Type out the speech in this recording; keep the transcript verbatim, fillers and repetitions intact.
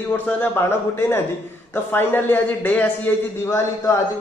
ବର୍ଷ ହେଲା ବାଣ ଫୁଟେଇ ନାହାନ୍ତି। ତ ଫାଇନାଲି ଆଜି ଡେ ଆସିଯାଇଛି ଦିୱାଲି। ତ ଆଜି।